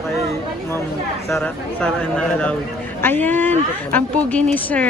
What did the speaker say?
Kay Ma'am Sara Alawi. Ayan, ang pogi ni Sir.